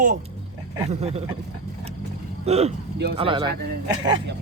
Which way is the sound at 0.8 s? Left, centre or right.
Centre.